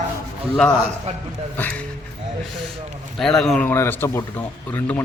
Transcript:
ஃபுல்லாக டயர்டாக கூட ரெஸ்ட்டை போட்டுட்டோம். ஒரு 2 மணி.